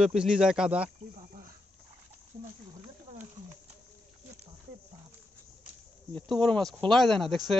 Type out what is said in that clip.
পিছলি যায় কাদা। এত বড় মাছ খোলাই যায় না, দেখছে।